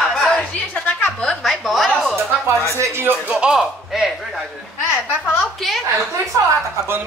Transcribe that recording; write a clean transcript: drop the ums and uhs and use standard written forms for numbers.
Seu dia já tá acabando, vai embora. Nossa, já tá quase. E eu, ó, é verdade, né? É, vai falar o quê? É, não tem o que falar, tá acabando.